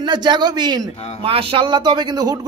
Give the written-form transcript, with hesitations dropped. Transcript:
না জ্যাকোবিন। মাশাআল্লাহ, তবে কিন্তু হুট।